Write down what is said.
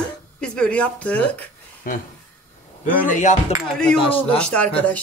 Biz böyle yaptık. Böyle yaptım Böyle arkadaşlar. Yoğruldu işte arkadaşlar.